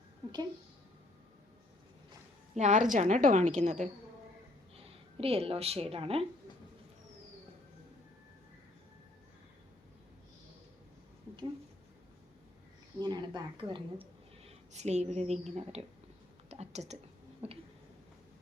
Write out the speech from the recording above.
Okay, ലാർജാണ് കേട്ടോ കാണിക്കുന്നത്. ഒരു യെല്ലോ ഷെയ്ഡാണ്. ഓക്കെ, ഇങ്ങനെയാണ് ബാക്ക് വരുന്നത്. സ്ലീവിൽ ഇതിങ്ങനെ വരും അറ്റത്ത്. ഓക്കെ.